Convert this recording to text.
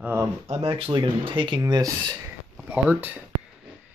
I'm actually going to be taking this apart.